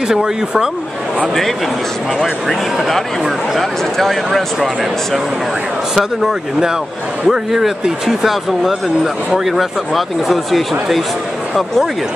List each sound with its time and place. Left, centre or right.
0.1 s speech: centre
2.4 s speech: centre
5.9 s speech: centre